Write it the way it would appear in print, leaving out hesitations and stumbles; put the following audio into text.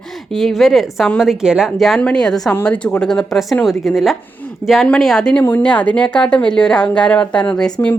ഇവർ സമ്മതിക്കുകയില്ല. ജാൻമണി അത് സമ്മതിച്ചു കൊടുക്കുന്ന പ്രശ്നം ഒതുക്കുന്നില്ല. ജാൻമണി അതിന് മുന്നേ അതിനെക്കാട്ടും വലിയൊരു അഹങ്കാര വർത്താനം റെസ്മിൻ.